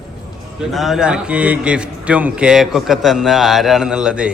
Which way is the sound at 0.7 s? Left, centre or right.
Centre.